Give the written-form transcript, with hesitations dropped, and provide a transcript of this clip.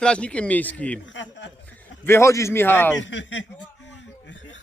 Strażnikiem miejskim. Wychodzisz, Michał.